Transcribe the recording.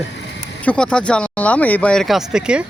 কিছু কথা জানলাম এই ভাইয়ের কাছ থেকে।